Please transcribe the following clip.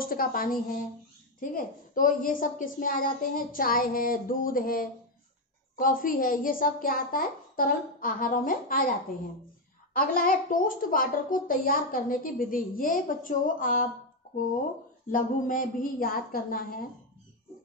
का पानी है, ठीक है। तो ये सब किस में आ जाते हैं? चाय है, दूध है, कॉफ़ी है, ये सब क्या आता है? तरल आहारों में आ जाते हैं। अगला है टोस्ट वाटर को तैयार करने की विधि। ये बच्चों आपको लघु में भी याद करना है।